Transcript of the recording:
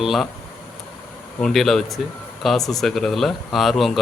உண்டியலை வச்சு காசு சேர்க்குறதுல ஆர்வம்.